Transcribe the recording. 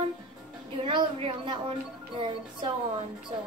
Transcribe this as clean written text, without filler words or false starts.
Do another video on that one, and so on, so